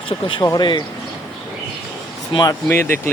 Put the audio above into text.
চকচকে শহরে স্মার্ট মেয়ে দেখলে।